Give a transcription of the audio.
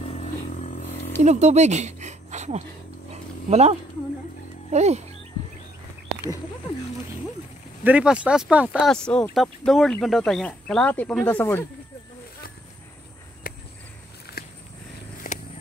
Inom tubig. Mana? Ay. Diri pa, taas pa, taas. Oh, top the world man daw tanya. Kalahati pa man daw sa world.